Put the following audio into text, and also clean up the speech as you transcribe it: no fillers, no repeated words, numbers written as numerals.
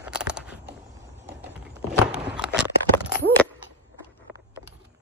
Woo.